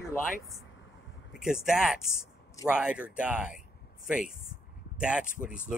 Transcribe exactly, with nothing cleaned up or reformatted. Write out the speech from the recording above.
Your life? Because that's ride or die faith. That's what he's looking